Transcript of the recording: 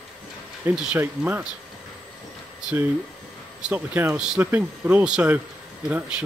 Intershaped mat to stop the cows slipping, but also it